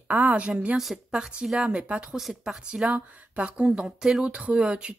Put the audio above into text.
Ah, j'aime bien cette partie-là, mais pas trop cette partie-là. Par contre, dans tel autre tuto,